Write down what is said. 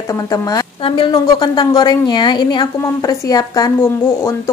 Teman-teman. Sambil nunggu kentang gorengnya, ini aku mempersiapkan bumbu untuk